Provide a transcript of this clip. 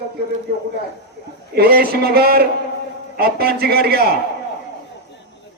यश मगर, अप्पांची गाठ घ्या.